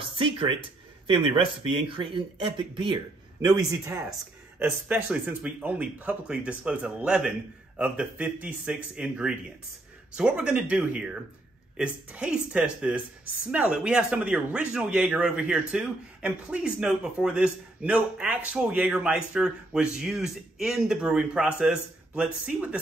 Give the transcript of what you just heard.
Secret family recipe and create an epic beer. No easy task, especially since we only publicly disclose 11 of the 56 ingredients. So what we're gonna do here is taste test this, smell it. We have some of the original Jaeger over here too. And please note before this, no actual Jagermeister was used in the brewing process. Let's see what the